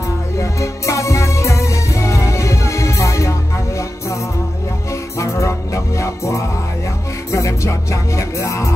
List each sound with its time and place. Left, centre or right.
0.4 s music: left